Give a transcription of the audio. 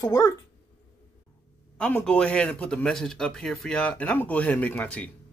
To work. I'm going to go ahead and put the message up here for y'all, and I'm going to go ahead and make my tea.